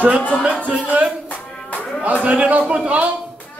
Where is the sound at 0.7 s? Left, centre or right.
Right.